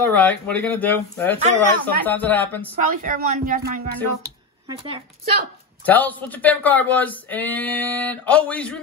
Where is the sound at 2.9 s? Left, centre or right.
Right.